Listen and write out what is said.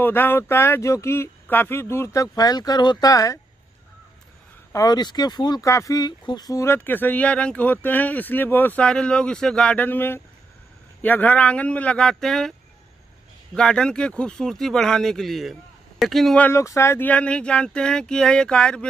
पौधा होता है जो कि काफ़ी दूर तक फैल कर होता है और इसके फूल काफ़ी खूबसूरत केसरिया रंग के होते हैं, इसलिए बहुत सारे लोग इसे गार्डन में या घर आंगन में लगाते हैं गार्डन के खूबसूरती बढ़ाने के लिए। लेकिन वह लोग शायद यह नहीं जानते हैं कि यह एक आयुर्वेदिक।